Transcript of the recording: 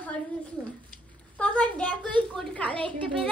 পাপা দেখো, এই কোন কালারটা।